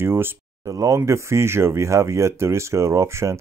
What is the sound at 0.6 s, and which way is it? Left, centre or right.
Speech, right.